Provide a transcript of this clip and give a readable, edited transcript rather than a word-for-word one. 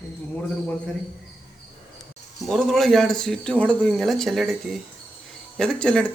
3 ದಿನಕ್ಕೆ ಒಂದು ಸಾರಿ. ಬರೋದ್ರೊಳಗೆ ಎರಡು ಸೀಟಿ ಹೊಡೆದು ಹಿಂಗೆಲ್ಲ ಚೆಲ್ಲಾಡೈತಿ. ಎದಕ್ಕೆ ಚೆಲ್ಲಾಡ್ತಿ?